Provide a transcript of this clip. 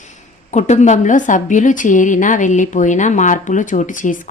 కుటుంబంలో సభ్యులు చేరినా వెళ్ళిపోయినా మార్పులు చోటు చేసుకుంటాయి.